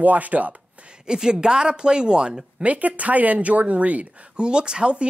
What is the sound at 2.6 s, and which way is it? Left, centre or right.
Speech, right.